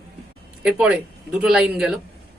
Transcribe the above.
এরপরে দুটো লাইন গেল।